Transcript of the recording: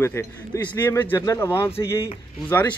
थे। तो इसलिए मैं जनरल अवाम से यही गुजारिश।